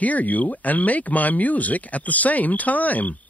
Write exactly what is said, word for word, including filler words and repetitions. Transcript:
Hear you and make my music at the same time.